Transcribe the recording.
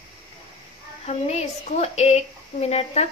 हमने इसको 1 मिनट तक।